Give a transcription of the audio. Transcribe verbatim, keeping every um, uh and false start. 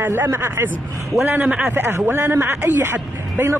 لا مع حزب ولا أنا مع فئة ولا أنا مع أي حد، بين.